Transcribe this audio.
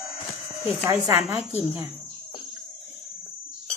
เพจสาวอีสานพากินค่ะ